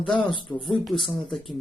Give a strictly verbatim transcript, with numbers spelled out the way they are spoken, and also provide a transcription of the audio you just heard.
Законодавство виписане таким.